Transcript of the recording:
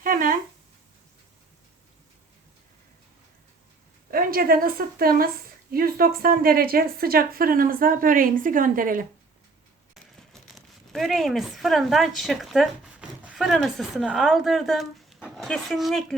Hemen önceden ısıttığımız 190 derece sıcak fırınımıza böreğimizi gönderelim. Böreğimiz fırından çıktı. Fırın ısısını aldırdım. Kesinlikle.